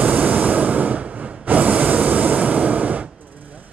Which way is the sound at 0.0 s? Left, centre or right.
Right.